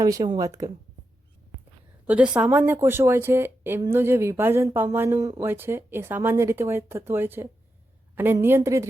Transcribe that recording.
વિશે હું વાત કરું તો જે સામાન્ય કોષો હોય છે, એમનું જે વિભાજન પામવાનું હોય છે એ સામાન્ય રીતે થતું હોય છે અને નિયંત્રિત.